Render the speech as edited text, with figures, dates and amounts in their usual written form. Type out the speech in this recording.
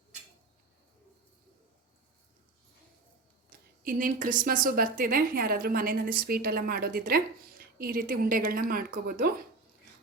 ಇನ್ನೇನು ಕ್ರಿಸ್ಮಸ್ಸು ಬರ್ತಿದೆ, ಯಾರಾದರೂ ಮನೆಯಲ್ಲಿ ಸ್ವೀಟೆಲ್ಲ ಮಾಡೋದಿದ್ದರೆ ಈ ರೀತಿ ಉಂಡೆಗಳನ್ನ ಮಾಡ್ಕೋಬೋದು.